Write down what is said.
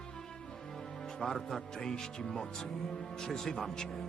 Czwarta część mocy. Przyzywam cię.